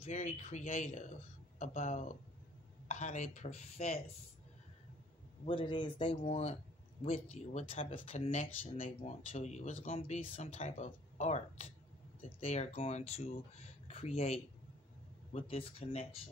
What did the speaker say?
Very creative about how they profess what it is they want with you, what type of connection they want to you. It's going to be some type of art that they are going to create with this connection.